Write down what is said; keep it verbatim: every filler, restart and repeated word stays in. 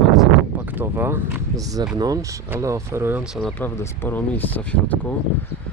Bardzo kompaktowa z zewnątrz, ale oferująca naprawdę sporo miejsca w środku.